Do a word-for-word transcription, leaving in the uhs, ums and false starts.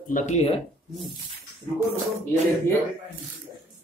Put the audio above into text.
नकली है। ये देखिए।